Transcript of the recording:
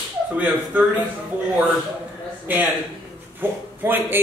So we have 34 and 0.8.